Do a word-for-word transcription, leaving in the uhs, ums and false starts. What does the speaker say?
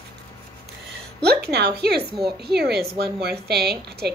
Look now, here's more. Here is one more thing. I take.